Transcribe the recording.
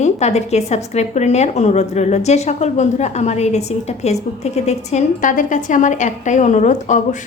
তাদেরকে সাবস্ক্রাইব করে নেওয়ার অনুরোধ রইল। যে সকল বন্ধুরা আমার এই রেসিপিটা ফেসবুক থেকে দেখছেন তাদের কাছে আমার একটাই অনুরোধ, অবশ্যই।